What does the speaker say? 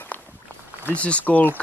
This is called